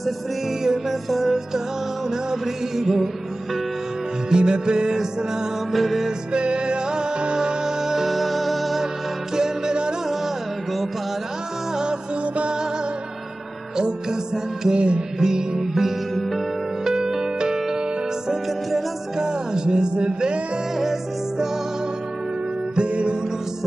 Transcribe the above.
Hace frío y me falta un abrigo y me pesa el hambre de esperar. ¿Quién me dará algo para fumar o casa en que vivir? Sé que entre las calles debes estar, pero no sé.